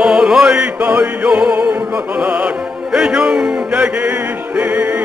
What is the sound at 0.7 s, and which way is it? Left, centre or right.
Music, centre.